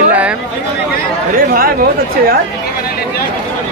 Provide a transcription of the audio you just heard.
है। अरे भाई बहुत अच्छे यार।